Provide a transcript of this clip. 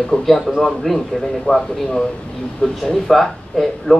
Compianto Noam Green, che venne qua a Torino 12 anni fa, e l'ho